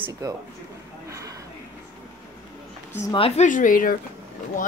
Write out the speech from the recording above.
Ago. This is my refrigerator. The one.